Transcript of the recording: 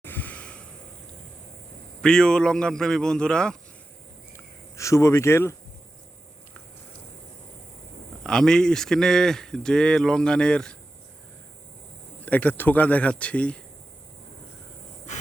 প্রিয় লঙ্গান প্রেমী বন্ধুরা, শুভ বিকেল। আমি স্ক্রিনে যে লঙ্গানের একটা থোকা দেখাচ্ছি,